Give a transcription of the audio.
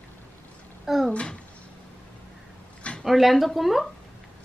O. Orlando, ¿cómo?